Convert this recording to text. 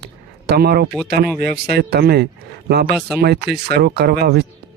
તમારો પોતાનો વ્યવસાય તમે લાંબા સમયથી શરૂ કરવા.